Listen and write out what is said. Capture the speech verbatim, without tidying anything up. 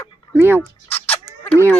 Meow. Meow.